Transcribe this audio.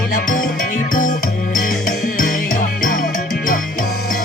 ละปูเอ๋ยปูเอ๋ย